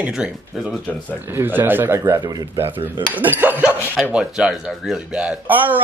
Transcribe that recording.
A Dream. It was Genesect. It was Genesect. I grabbed it when you went to the bathroom. I want Charizard really bad. All